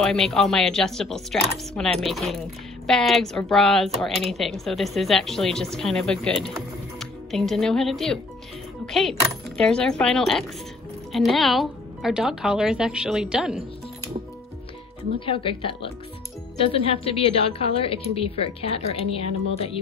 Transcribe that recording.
I make all my adjustable straps when I'm making bags or bras or anything. So this is actually just kind of a good thing to know how to do. Okay, there's our final X. And now our dog collar is actually done. And look how great that looks. Doesn't have to be a dog collar. It can be for a cat or any animal that you